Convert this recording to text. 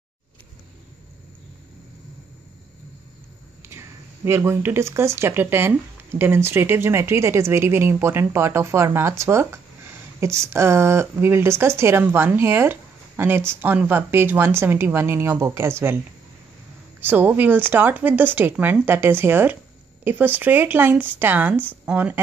We are going to discuss chapter 10, demonstrative geometry, that is very, very important part of our maths work. We will discuss theorem 1 here, and it's on page 171 in your book as well. So we will start with the statement that is here. If a straight line stands on